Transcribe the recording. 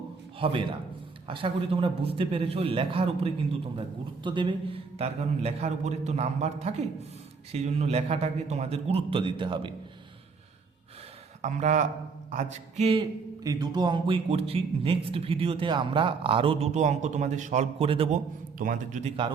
হবে না। আশা করি তোমরা বুঝতে পেরেছো। লেখার উপরে কিন্তু তোমরা গুরুত্ব দেবে, তার কারণ লেখার উপরে তো নাম্বার থাকে, সেই জন্য লেখাটাকে তোমাদের গুরুত্ব দিতে হবে। আমরা আজকে এই দুটো অঙ্কই করছি, নেক্সট ভিডিওতে আমরা আরও দুটো অঙ্ক তোমাদের সলভ করে দেব। তোমাদের যদি কারো